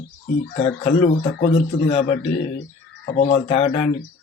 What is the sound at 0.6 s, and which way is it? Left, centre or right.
Speech, left.